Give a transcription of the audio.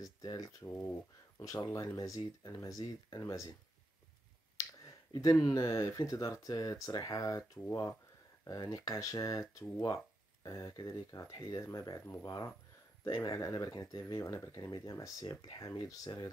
الثالث، وان شاء الله المزيد المزيد المزيد. إذا في انتظار تصريحات ونقاشات وكذلك تحليلات ما بعد المباراة، دائما على أنا بركان تيفي وأنا بركان ميديا مع السي عبد الحميد والسي.